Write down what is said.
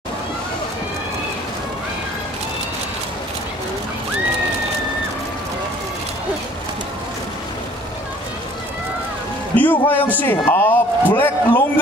류화영 씨, 아, black long.